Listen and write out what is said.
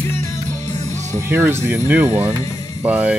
So here is the new one by